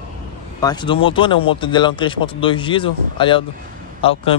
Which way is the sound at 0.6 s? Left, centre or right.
Centre.